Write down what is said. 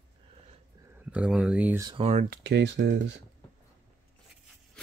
Another one of these hard cases.